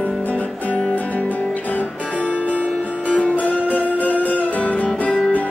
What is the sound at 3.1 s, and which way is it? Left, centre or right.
Music, left.